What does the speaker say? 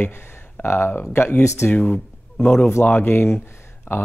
Got used to motovlogging.